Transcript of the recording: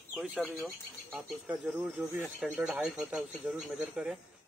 कोई सा भी हो, आप उसका ज़रूर जो भी स्टैंडर्ड हाइट होता है उसे ज़रूर मेजर करें।